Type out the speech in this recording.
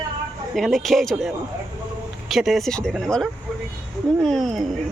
এখান থেকে খেয়েই চলে যাবো। খেতে এসেছি শুধু এখানে, বলো।